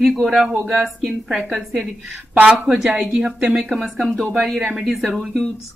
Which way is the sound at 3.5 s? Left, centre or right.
Centre.